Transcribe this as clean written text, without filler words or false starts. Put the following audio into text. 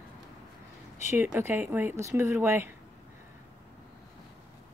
Shoot, okay, wait, let's move it away.